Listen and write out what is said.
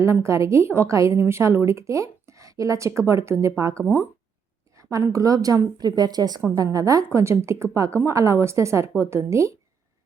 బెల్లం కరిగి ఒక 5 నిమిషాలు ఉడికితే ఇలా చిక్కబడుతుంది పాకము. మనం గులాబ్ జామ్ ప్రిపేర్ చేసుకుంటాం కదా, కొంచెం తిక్కు పాకము అలా వస్తే సరిపోతుంది.